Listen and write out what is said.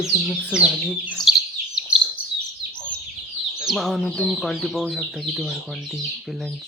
Mix झाली. भावांनो, तुम्ही क्वालिटी पाहू शकता, किती भारी क्वालिटी पिल्लांची.